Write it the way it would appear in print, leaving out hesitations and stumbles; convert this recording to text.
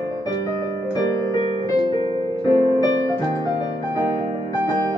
(no speech)